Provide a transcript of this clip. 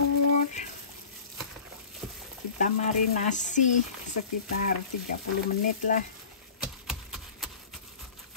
Kita marinasi sekitar 30 menit lah.